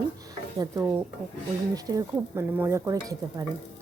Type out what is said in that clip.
যাতে ও ওই জিনিসটাকে খুব মানে মজা করে খেতে পারে।